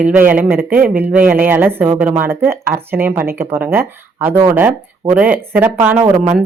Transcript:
வில்வ இலையும் இருக்குது. வில்வ இலையால் சிவபெருமானுக்கு அர்ச்சனையும் பண்ணிக்க போகிறோங்க. அதோட ஒரு சிறப்பான ஒரு